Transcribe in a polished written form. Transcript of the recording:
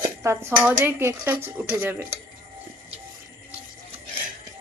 তার সহজেই কেকটা উঠে যাবে।